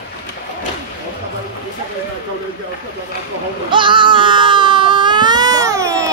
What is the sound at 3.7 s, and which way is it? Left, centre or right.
Baby cry, centre.